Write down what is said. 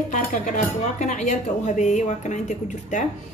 Qaarkan ka dhaafo, waa kana ciyaalka u habeeyey, waa kana intay ku jirtaa.